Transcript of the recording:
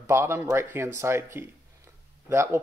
Bottom right-hand side key. That will